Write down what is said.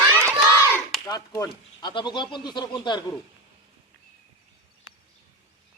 काटकोन. आता बघू आपण दुसरा कोण तयार करू.